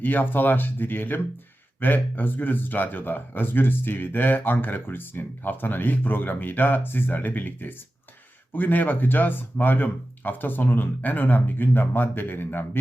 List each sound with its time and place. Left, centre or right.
0.0 s speech: left